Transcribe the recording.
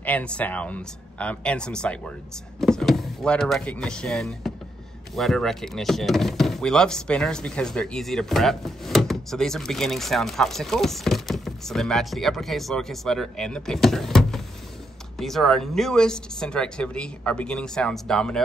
And sounds, and some sight words. So letter recognition, letter recognition. We love spinners because they're easy to prep. So these are beginning sound popsicles. So they match the uppercase, lowercase letter, and the picture. These are our newest center activity, our beginning sounds domino.